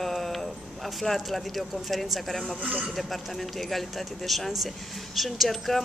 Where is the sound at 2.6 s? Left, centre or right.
Right.